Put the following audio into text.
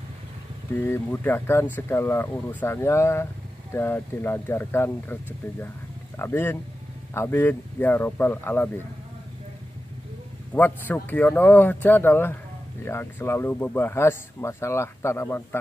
Dimudahkan segala urusannya dan dilancarkan rezekinya. Amin, amin ya robbal alamin. Kuat Sugiono Channel yang selalu membahas masalah tanaman.